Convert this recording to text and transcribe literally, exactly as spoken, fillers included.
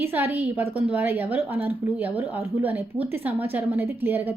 ఈసారి ఈ పథకం ద్వారా ఎవరు అనర్హులు, ఎవరు అర్హులు అనే పూర్తి సమాచారం అనేది క్లియర్గా.